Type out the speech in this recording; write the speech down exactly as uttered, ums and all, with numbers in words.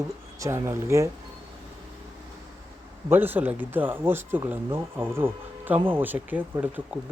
ಚಾನಲ್ಗೆ ಬಳಸಲಾಗಿದ್ದ ವಸ್ತುಗಳನ್ನು ಅವರು ತಮ್ಮ ವಶಕ್ಕೆ ಪಡೆದುಕೊಂಡು.